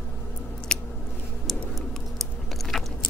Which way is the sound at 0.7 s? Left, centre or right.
Centre.